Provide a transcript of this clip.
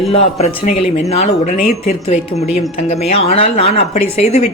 எல்லா பிரச்சனைகளையும் என்னால் உடனே தீர்த்து வைக்க முடியும் தங்கமே. ஆனால் நான் அப்படி செய்து.